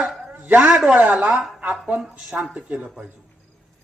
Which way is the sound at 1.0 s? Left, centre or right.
Right.